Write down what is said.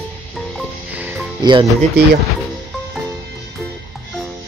いいよ、寝てていいよ。